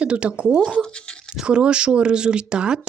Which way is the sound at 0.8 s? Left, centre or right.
Left.